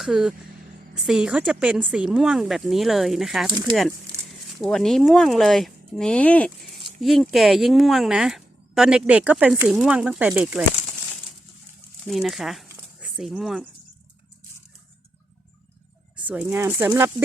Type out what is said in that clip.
คือ สีเขาจะเป็นสีม่วงแบบนี้เลยนะคะเพื่อนๆ โอ้อันนี้ม่วงเลย นี่ ยิ่งแก่ยิ่งม่วงนะ ตอนเด็กๆก็เป็นสีม่วงตั้งแต่เด็กเลย นี่นะคะ สีม่วง สวยงามสำหรับ